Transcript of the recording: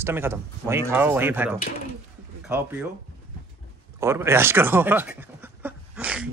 System ही खत्म, वहीं खाओ वहीं फेंको, खाओ पियो और ऐश करो।